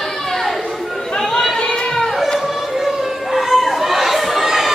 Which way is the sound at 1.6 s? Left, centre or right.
Left.